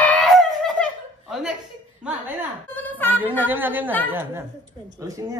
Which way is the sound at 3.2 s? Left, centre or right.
Centre.